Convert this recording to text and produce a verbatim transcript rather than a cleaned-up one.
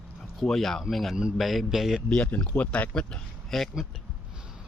ขั้วยาวไม่งั้นมันเบเบเบียดกันขั้วแตกเม็ดแหกเม็ด